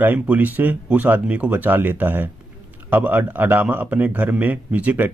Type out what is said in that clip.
Crime police से उस आदमी को बचा लेता है। अब अडामा अपने घर में म्यूजिक।